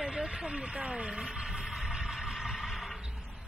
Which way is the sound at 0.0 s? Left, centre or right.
Centre.